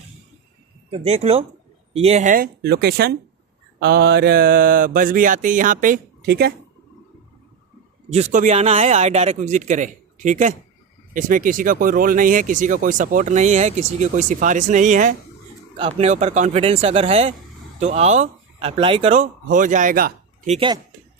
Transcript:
तो देख लो, ये है लोकेशन और बस भी आती है यहाँ पे, ठीक है। जिसको भी आना है आए, डायरेक्ट विजिट करे, ठीक है। इसमें किसी का कोई रोल नहीं है, किसी का कोई सपोर्ट नहीं है, किसी की कोई सिफारिश नहीं है। अपने ऊपर कॉन्फिडेंस अगर है तो आओ, अप्लाई करो, हो जाएगा, ठीक है।